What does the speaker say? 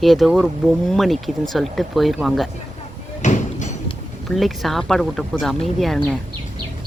ஏதோ ஒரு பொம்மை நிற்கிதுன்னு சொல்லிட்டு போயிடுவாங்க. பிள்ளைக்கு சாப்பாடு ஊட்டுற போது அமைதியாக இருங்க.